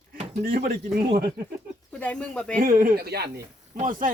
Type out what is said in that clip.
ดีบ่ได้กินงัว ผู้ใดมึงบ่เป็น จักรยานนี่ มอไซ